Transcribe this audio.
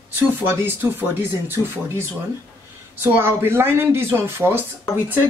2 for this, 2 for this, and 2 for this one. So I'll be lining this one first. I will take